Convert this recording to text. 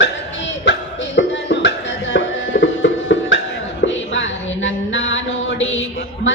ಗೆಳತಿ ಹಿಂದ ನೋಡದ. ಒಂದೇ ಬಾರಿ ನನ್ನ ನೋಡಿ.